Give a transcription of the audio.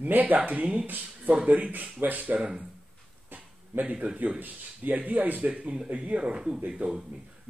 Mega clinics for the rich Western medical tourists. The idea is that in a year or two, they told me,